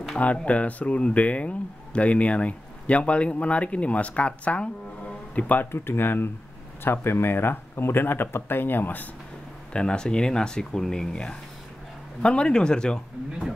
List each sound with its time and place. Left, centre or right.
0.2 s speech: left
9.7 s speech: centre